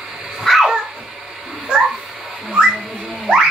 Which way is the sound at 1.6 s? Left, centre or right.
Right.